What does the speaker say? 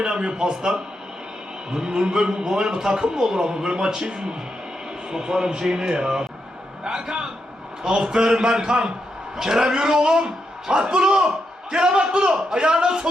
Oynamıyor pastan. Bunun böyle bir takım mı olur ama böyle maçı sokarım şeyine ya. Berkan. Aferin Berkan. Kerem yürü oğlum. At bunu. Kerem at bunu. Ayağına sok.